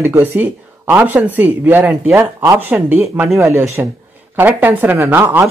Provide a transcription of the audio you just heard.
Adequacy, option C wear and tear, option D money valuation. Correct answer என்னன்னா